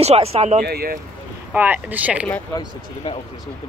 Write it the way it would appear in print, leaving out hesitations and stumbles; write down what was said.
It's right to stand on. Yeah. Alright, just checking, mate. Closer to the metal because it's all.